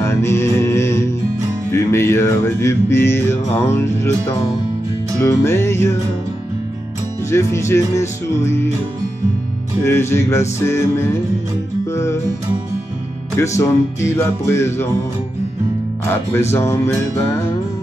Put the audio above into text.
Années, du meilleur et du pire, en jetant le meilleur. J'ai figé mes sourires et j'ai glacé mes peurs. Que sont-ils à présent? À présent mes 20.